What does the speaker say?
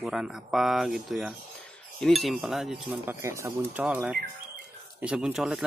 Campuran apa gitu ya. Ini simpel aja, cuman pakai sabun colet. Ya sabun colet.